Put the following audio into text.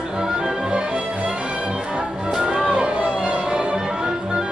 (no speech)